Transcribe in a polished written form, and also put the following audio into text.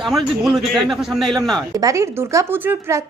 আমার যদি ভুল হইতো, আমি আপনার সামনে এলাম না। এবারের দুর্গাপুজোর প্রাক।